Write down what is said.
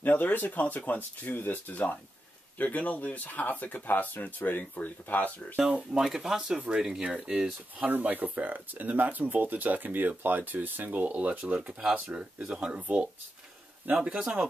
Now there is a consequence to this design. You're going to lose half the capacitance rating for your capacitors. Now, my capacitive rating here is 100 microfarads, and the maximum voltage that can be applied to a single electrolytic capacitor is 100 volts. Now, because I'm